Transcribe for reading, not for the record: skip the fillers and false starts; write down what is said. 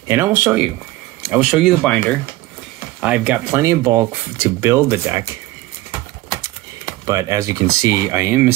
And I will show you. I will show you the binder. I've got plenty of bulk to build the deck. But as you can see, I am